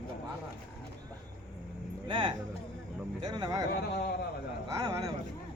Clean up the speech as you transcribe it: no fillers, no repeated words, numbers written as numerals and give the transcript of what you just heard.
என்ன? சரிண்ணே, வாங்க வாங்க வாங்க.